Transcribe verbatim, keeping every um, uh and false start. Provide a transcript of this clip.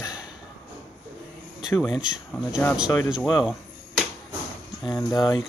two inch on the job site as well. And uh, you